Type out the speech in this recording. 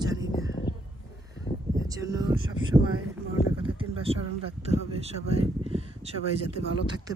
জানি না। এর জন্য সবসময় মরণের কথা তিনবার স্মরণ রাখতে হবে। সবাই সবাই যাতে ভালো থাকতে।